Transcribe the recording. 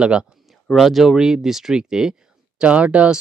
Laga Rajouri district te charta.